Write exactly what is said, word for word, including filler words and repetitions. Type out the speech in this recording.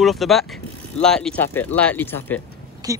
Off the back, lightly tap it, lightly tap it. Keep